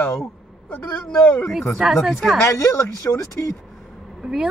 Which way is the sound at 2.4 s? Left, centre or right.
Left.